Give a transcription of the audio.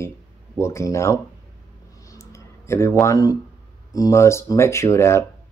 Working now. Everyone must make sure that.